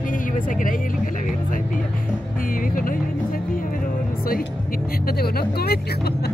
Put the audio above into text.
Y yo pensaba que era ella, le dije, hola, amigo sopaipilla. Y me dijo, no, yo vendo sopaipilla, pero no soy, no te conozco, me dijo.